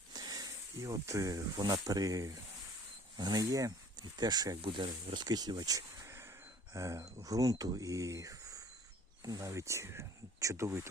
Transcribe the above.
І от вона перегниє, і теж як буде розкислювач ґрунту і навіть чудовий.